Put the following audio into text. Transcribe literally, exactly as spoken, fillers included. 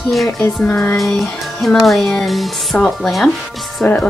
Here is my Himalayan salt lamp. This is what it looks